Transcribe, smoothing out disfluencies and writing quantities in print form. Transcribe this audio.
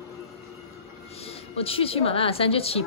我去喜马拉雅山就骑。